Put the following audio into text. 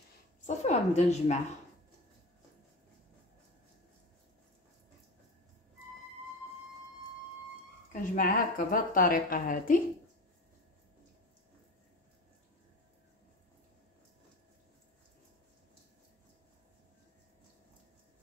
صافي غنبدا نجمعها. كنجمعها هكا بهاد الطريقة هذه.